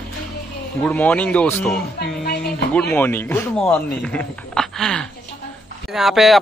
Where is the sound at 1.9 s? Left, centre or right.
Left.